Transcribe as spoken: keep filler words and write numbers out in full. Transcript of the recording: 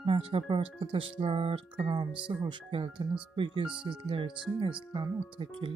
Merhaba arkadaşlar, kanalımıza hoş geldiniz. Bugün sizler için Neslihan Atagül.